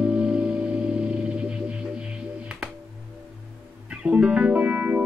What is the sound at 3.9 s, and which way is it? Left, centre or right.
Music, centre.